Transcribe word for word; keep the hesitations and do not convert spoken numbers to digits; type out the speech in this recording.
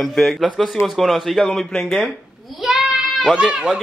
Big. Let's go see what's going on. So you guys gonna be playing game? Yeah! What game? What game?